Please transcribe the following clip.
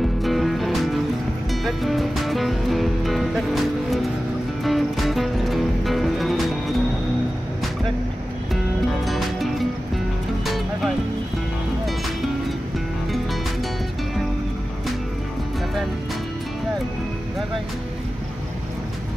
High five. Left hand. Right five.